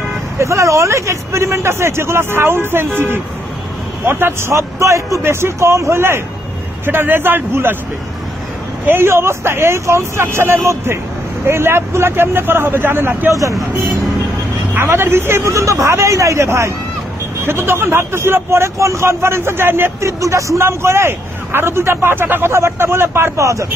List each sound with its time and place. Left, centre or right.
0.4 s speech: right
8.8 s speech: right
14.7 s speech: right